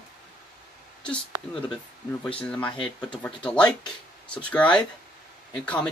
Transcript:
Just a little bit of voices in my head, but don't forget to like, subscribe, and comment.